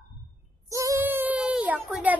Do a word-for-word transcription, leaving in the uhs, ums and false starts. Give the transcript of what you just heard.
Yeay, aku udah.